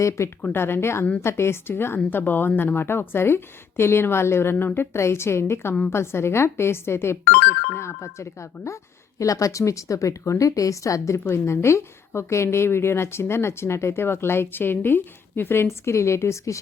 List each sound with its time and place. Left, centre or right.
0.2 s a woman's voice: left
11.2 s a woman's voice: left